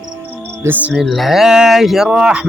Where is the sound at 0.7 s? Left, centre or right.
Right.